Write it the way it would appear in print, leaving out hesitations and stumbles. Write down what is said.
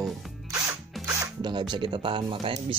Udah nggak bisa kita tahan, makanya bisa.